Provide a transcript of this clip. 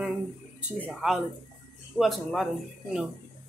Cheeseaholic. We watching a lot of, you know,